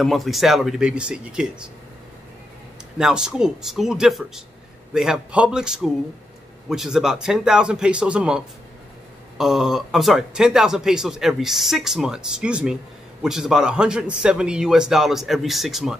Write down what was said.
A monthly salary to babysit your kids. Now, school differs. They have public school, which is about 10,000 pesos a month. I'm sorry, 10,000 pesos every 6 months, excuse me, which is about 170 US dollars every 6 months.